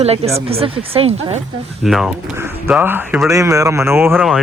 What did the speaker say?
Like a specific saint, right? No. ദാ ഇവിടെയും വേറെ മനോഹരമായ.